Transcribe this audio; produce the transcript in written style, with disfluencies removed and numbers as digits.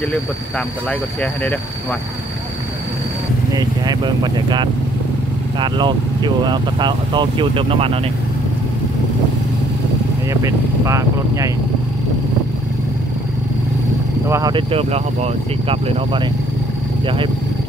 ຢ່າລືມກົดติดตาม กดไลค์ กดแชร์ให้ได้เด้อ ว่า นี่สิให้เบิ่งบรรยากาศการรอคิว เอาก็ต่อคิวเติมน้ำมันเอานี่ นี่จะเป็นฟากรถใหญ่ แต่ว่าเฮาได้เติมแล้ว เฮาก็สิกลับเลยเนาะบัดนี้ เดี๋ยวให้